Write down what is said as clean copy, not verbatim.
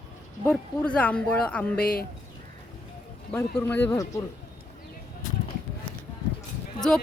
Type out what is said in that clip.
भरपूर जांभळ, आंबे, भरपूर म्हणजे भरपूर. जो.